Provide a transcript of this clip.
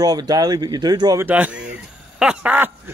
Drive it daily, but you do drive it daily. Yeah.